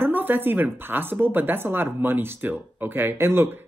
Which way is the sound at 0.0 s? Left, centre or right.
Right.